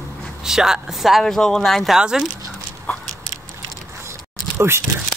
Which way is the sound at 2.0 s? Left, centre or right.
Centre.